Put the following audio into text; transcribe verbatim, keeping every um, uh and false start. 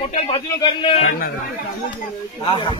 बाजूला. हा हा.